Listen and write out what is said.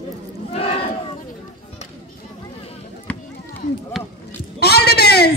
All the best.